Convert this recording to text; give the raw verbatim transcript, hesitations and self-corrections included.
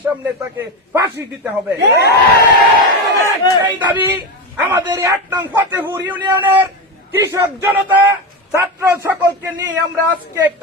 সামনে তাকে ফাঁসি দিতে হবে। এই দাবি আমাদের এক নং ফতেপুর ইউনিয়নের কৃষক জনতা, ছাত্র সকলকে নিয়ে আমরা আজকে।